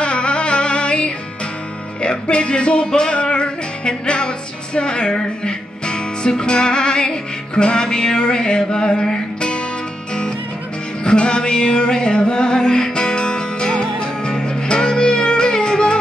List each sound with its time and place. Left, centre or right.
0.0 s music: left
2.8 s music: left
11.1 s music: left